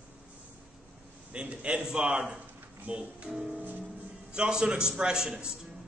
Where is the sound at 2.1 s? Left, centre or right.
Right.